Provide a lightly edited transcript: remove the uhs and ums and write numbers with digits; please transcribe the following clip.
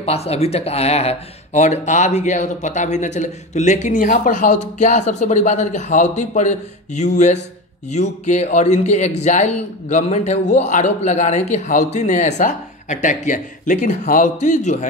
पास अभी तक आया है और आ भी गया तो पता भी ना चले। तो लेकिन यहाँ पर हाउथी, क्या सबसे बड़ी बात है कि हाउती पर यूएस, यूके और इनके एग्जाइल गवर्नमेंट है वो आरोप लगा रहे हैं कि हाउती ने ऐसा अटैक किया है। लेकिन हाउती जो है।